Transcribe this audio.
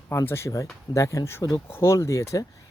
পান চাষি ভাই দেখেন শুধু খোল দিয়েছে।